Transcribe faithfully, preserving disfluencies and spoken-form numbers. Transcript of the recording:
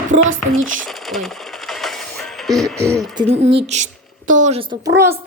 Просто ніч. Ой. Ты ничтожество. Просто.